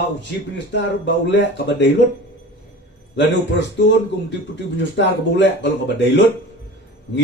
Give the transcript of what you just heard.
U Chief Minister ba u leh kaba dei lut. Lane u Prestone kum Deputy Minister kaba u leh ka long kaba dei lut. Ngi